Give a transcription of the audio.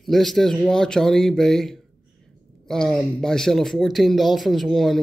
List this watch on eBay by seller 14 Dolphins 1.